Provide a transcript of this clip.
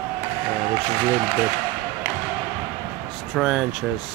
Which is a little bit strange as.